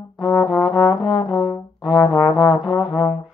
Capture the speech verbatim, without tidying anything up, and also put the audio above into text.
(no speech)